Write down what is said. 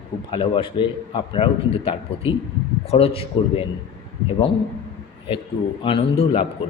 খুব ভালোবাসবে, আপনারাও কিন্তু তার প্রতি খরচ করবেন এবং একটু আনন্দও লাভ করবেন।